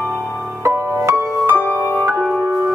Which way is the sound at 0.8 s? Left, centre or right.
Right.